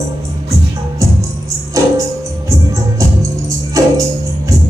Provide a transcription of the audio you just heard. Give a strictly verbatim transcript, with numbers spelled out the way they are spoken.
(no speech)